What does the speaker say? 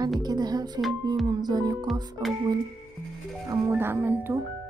بعد كده هقفل بمنزلقة في أول عمود عملته.